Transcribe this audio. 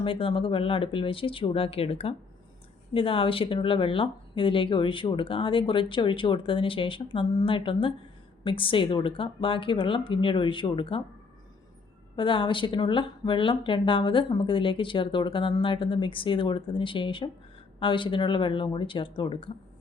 സമയത്ത് നമുക്ക് വെള്ളം അടുപ്പിൽ വെച്ച് ചൂടാക്കിയെടുക്കാം. ഇനി ഇത് ആവശ്യത്തിനുള്ള വെള്ളം ഇതിലേക്ക് ഒഴിച്ചു കൊടുക്കാം. ആദ്യം കുറച്ച് ഒഴിച്ചു കൊടുത്തതിന് ശേഷം നന്നായിട്ടൊന്ന് മിക്സ് ചെയ്ത് കൊടുക്കാം. ബാക്കി വെള്ളം പിന്നീട് ഒഴിച്ചു കൊടുക്കാം. അപ്പോൾ അത് ആവശ്യത്തിനുള്ള വെള്ളം രണ്ടാമത് നമുക്കിതിലേക്ക് ചേർത്ത് കൊടുക്കാം. നന്നായിട്ടൊന്ന് മിക്സ് ചെയ്ത് കൊടുത്തതിന് ശേഷം ആവശ്യത്തിനുള്ള വെള്ളവും കൂടി ചേർത്ത് കൊടുക്കാം.